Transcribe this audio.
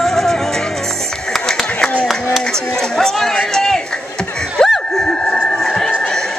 Woo!